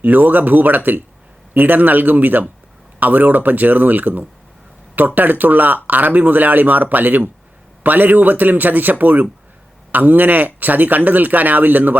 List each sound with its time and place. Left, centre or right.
0.0 s speech: right